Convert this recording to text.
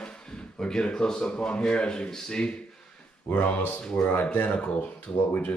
We'll get a close up on here. As you can see, we're identical to what we just